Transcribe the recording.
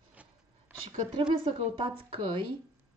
Și că trebuie să căutați căi.